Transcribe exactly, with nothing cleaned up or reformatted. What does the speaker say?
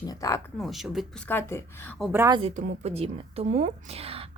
Так? Ну, щоб відпускати образи і тому подібне. Тому.